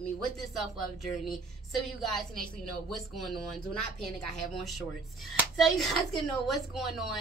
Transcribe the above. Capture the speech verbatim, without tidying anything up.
Me with this self-love journey so you guys can actually know what's going on. Do not panic, I have on shorts. So you guys can know what's going on.